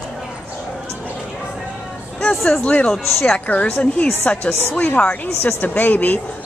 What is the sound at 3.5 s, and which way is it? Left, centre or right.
Speech, left.